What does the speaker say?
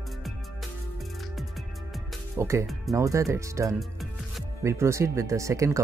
Okay, now that it's done, we'll proceed with the second